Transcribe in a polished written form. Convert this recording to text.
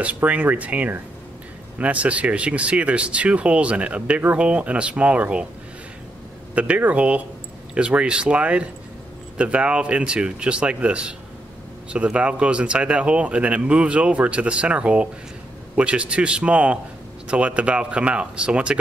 Spring retainer. And that's this here. As you can see, there's two holes in it, a bigger hole and a smaller hole. The bigger hole is where you slide the valve into, just like this. So the valve goes inside that hole, and then it moves over to the center hole, which is too small to let the valve come out. So once it